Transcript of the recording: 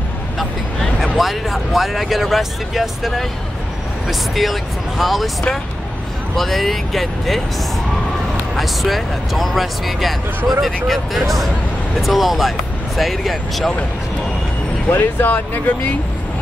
Nothing. And why did I get arrested yesterday? For stealing from Hollister? Well, they didn't get this. I swear, don't arrest me again. But they didn't get this. It's a low life. Say it again. Show it. What does nigger mean?